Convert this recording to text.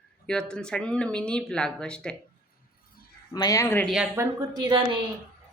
ಇವತ್ತೊಂದು ಸಣ್ಣ mini blog ಅಷ್ಟೇ. ಮಯಾಂಗ್ ರೆಡಿಯಾಗಿ ಬಂದು ಕೂತಿದ್ದಾನೆ.